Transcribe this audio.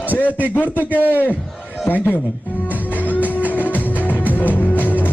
చేతి గుర్తుకే. Thank you.